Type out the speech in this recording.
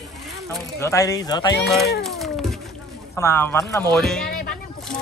Xong, rửa tay đi, rửa tay ông ơi. Xong là vắn là mồi đi.